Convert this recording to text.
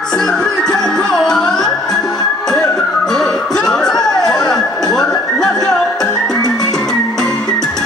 Simply K-pop. Let's go.